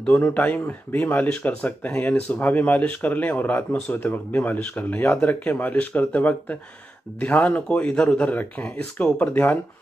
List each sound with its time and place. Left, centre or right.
0.0 s speech: left